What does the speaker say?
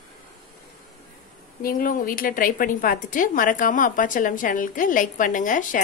நீங்களும் உங்கள் வீட்டில் ட்ரை பண்ணி பார்த்துட்டு மறக்காமல் அப்பாச்செல்லம் சேனலுக்கு லைக் பண்ணுங்கள், ஷேர்.